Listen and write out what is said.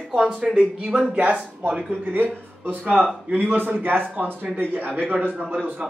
Constant एक given gas molecule के लिए उसका universal gas constant है, ये एवोगैड्रोस नंबर है, उसका।